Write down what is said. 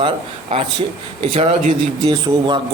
আছে। এছাড়াও যেদিক দিয়ে সৌভাগ্য।